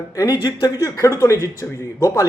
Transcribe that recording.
એની જીત થવી જોઈએ, ખેડૂતોની જીત થવી જોઈએ. ગોપાલ.